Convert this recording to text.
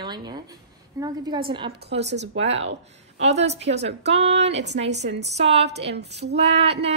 It. And I'll give you guys an up close as well. All those peels are gone. It's nice and soft and flat now.